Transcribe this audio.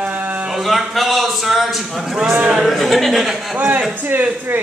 Those aren't pillows, Serge. 1, 2, 3.